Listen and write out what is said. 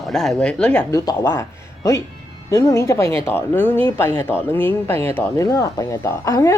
ได้เว้ยแล้วอยากดูต่อว่าเฮ้ยเรื่องนี้จะไปไงต่อเรื่องนี้ไปไงต่อเรื่องนี้ไปไงต่อเรื่องหลักไปไงต่อเอาง่าย